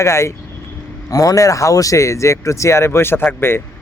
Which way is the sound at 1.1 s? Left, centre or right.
Left.